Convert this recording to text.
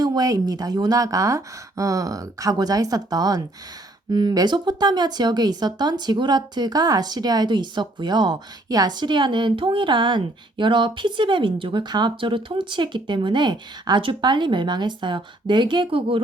니느웨입니다. 요나가 가고자 했었던 메소포타미아 지역에 있었던 지구라트가 아시리아에도 있었고요. 이 아시리아는 통일한 여러 피지배 민족을 강압적으로 통치했기 때문에 아주 빨리 멸망했어요. 4개국으로.